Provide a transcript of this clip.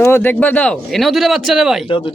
তো দেখবার দাও, এনেও দুটো বাচ্চা রে ভাই। এটাও।